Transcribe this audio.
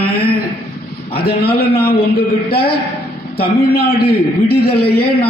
அதனால நான் உங்ககிட்ட தமிழ்நாடு விடுதலையை நான்.